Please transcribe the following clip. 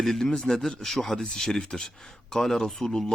Delilimiz nedir? Şu hadis-i şeriftir. Kâle Resulullah.